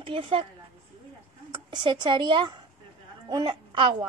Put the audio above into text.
Pieza se echaría un agua.